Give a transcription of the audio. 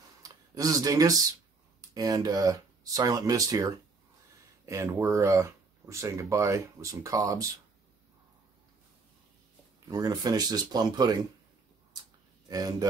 This is Dyngus and Silent Mist here, and we're saying goodbye with some cobs. And we're going to finish this plum pudding, and